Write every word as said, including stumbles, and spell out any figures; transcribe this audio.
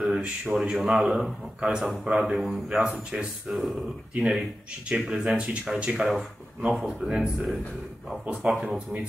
Și o regională care s-a bucurat de un real succes. Tinerii și cei prezenți și cei care au, nu au fost prezenți au fost foarte mulțumiți.